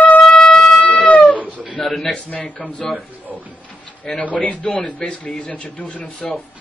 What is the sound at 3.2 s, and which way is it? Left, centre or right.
Speech, right.